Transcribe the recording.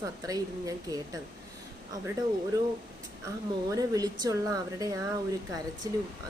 അത്രയും ഇരുന്ന് ഞാൻ കേട്ടത്. അവരുടെ ഓരോ ആ മോനെ വിളിച്ചുള്ള അവരുടെ ആ ഒരു കരച്ചിലും.